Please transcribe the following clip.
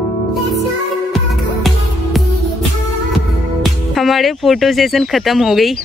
हमारे photo session ख़त्म हो गई।